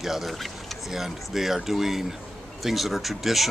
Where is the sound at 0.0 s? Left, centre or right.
Centre.